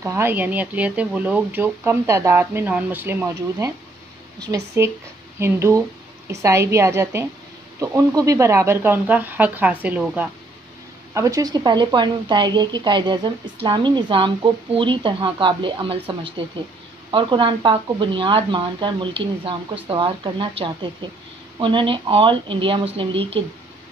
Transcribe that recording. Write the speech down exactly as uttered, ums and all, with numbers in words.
कहा, यानी अकलियतें वो लोग जो कम तादाद में नॉन मुस्लिम मौजूद हैं, उसमें सिख, हिंदू, ईसाई भी आ जाते हैं, तो उनको भी बराबर का उनका हक हासिल होगा। अब बच्चों, इसके पहले पॉइंट में बताया गया कि कायद अज़म इस्लामी निज़ाम को पूरी तरह काबिल अमल समझते थे और कुरान पाक को बुनियाद मानकर मुल्की निज़ाम को उस्तवार करना चाहते थे। उन्होंने all India Muslim league के।